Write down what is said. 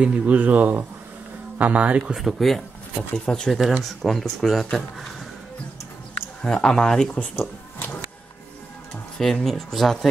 Quindi uso Amari, questo qui. Aspetta, vi faccio vedere un secondo, scusate. Amari, questo. Fermi, scusate.